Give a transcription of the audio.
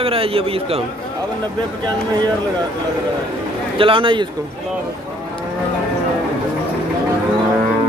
लग रहा है जी अभी इसका? अब 90-95 हजार लग रहा है। चलाना ही इसको।